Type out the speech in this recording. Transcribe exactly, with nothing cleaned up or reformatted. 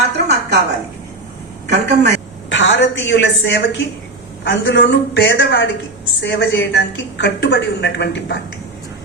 మాత్రం మాకు కావాలి. కనుక భారతీయుల సేవకి, అందులోనూ పేదవాడికి సేవ చేయడానికి కట్టుబడి ఉన్నటువంటి పార్టీ.